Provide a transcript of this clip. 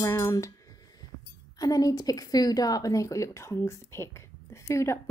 Around, and they need to pick food up, and they've got little tongs to pick the food up.